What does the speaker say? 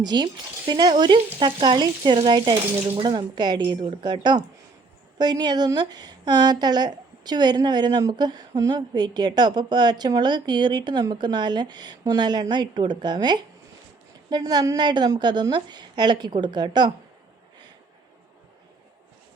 ഇഞ്ചിയും പിന്നെ ഒരു തക്കാളി ചെറുതായിട്ട് അരിഞ്ഞതും കൂടെ നമുക്ക് ആഡ് ചെയ്ത് കൊടുക്കാം കേട്ടോ. അപ്പോൾ ഇനി അതൊന്ന് തിളച്ച് വരുന്നവരെ നമുക്ക് ഒന്ന് വെയിറ്റ് ചെയ്യാം കേട്ടോ. അപ്പോൾ പച്ചമുളക് കീറിയിട്ട് നമുക്ക് മൂന്നാലെണ്ണം ഇട്ട് കൊടുക്കാമേ. എന്നിട്ട് നന്നായിട്ട് നമുക്കതൊന്ന് ഇളക്കി കൊടുക്കാം കേട്ടോ.